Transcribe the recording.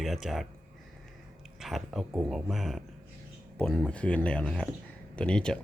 ลือจาก ขัดเอากุ้งออกมา ป่นเมื่อคืนแล้วนะครับ ตัวนี้จะ